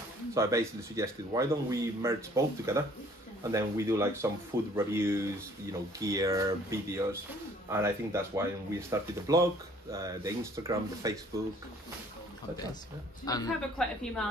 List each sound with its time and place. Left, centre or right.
0.3 s speech: centre
13.2 s speech: centre
13.6 s a woman's voice: centre